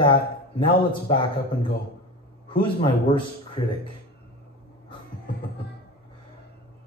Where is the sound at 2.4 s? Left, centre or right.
Centre.